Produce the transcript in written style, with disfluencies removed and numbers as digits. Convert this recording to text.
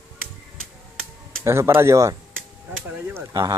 Eso para llevar. Ah, para llevar. Ajá.